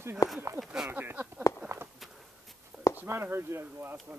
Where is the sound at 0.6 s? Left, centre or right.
Centre.